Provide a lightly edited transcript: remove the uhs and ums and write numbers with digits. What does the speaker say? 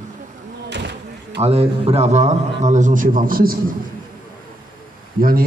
Ale brawa należą się wam wszystkim. Ja nie